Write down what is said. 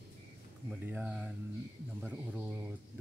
Kemudian nomor urut.